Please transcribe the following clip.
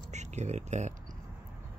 Just give it that.